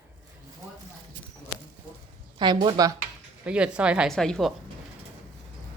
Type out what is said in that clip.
ไผบดบ่ ไปหยดซอยไผ ซอยอีพ่อ